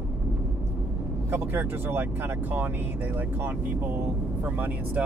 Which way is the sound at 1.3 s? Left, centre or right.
Right.